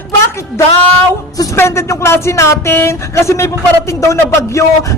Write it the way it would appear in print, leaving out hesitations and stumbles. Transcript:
Bakit daw? Suspended yung klase natin kasi may paparating daw na bagyo.